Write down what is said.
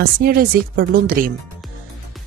Asnjë rrezik për lundrim.